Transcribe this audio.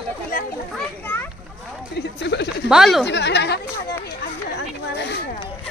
भालू।